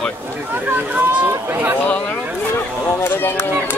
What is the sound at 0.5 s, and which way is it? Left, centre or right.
Speech, right.